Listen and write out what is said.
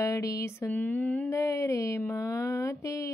बड़ी सुंदर माते।